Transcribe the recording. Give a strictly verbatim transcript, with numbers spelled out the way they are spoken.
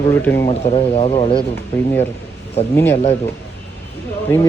Tuning ಮಾಡ್ತಾರೆ. ಯಾವುದೋ ಹಳೇದು ಪ್ರೀಮಿಯರ್ ಪದ್ಮಿನಿ ಅಲ್ಲ ಇದು, ಪ್ರೀಮಿಯರ್.